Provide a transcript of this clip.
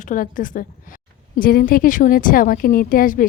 লাগতেছে। যেদিন থেকে শুনেছে আমাকে নিতে আসবে।